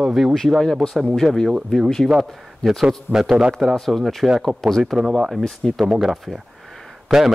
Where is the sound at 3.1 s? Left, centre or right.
Left.